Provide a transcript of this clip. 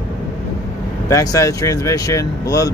Backside of the transmission, below the